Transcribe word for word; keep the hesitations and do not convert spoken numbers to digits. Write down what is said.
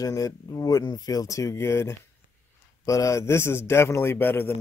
It wouldn't feel too good. But uh, this is definitely better than